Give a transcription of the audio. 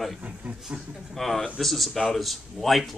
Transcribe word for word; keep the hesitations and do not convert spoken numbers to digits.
Right. Uh, this is about as likely.